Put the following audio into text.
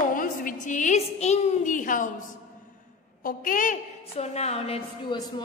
Which is in the house. Okay, so now let's do a small.